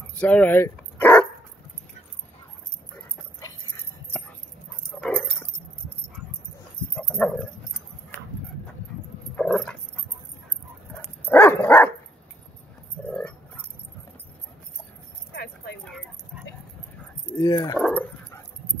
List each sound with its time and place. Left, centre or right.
0.2 s dog: centre
5.0 s dog: centre
7.0 s dog: centre
9.4 s dog: centre
11.2 s dog: centre
13.0 s dog: centre
15.8 s dog: centre
17.3 s speech: centre
17.7 s dog: centre